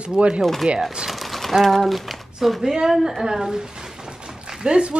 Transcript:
What he'll get. So then this